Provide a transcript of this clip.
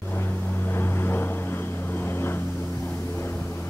(no speech)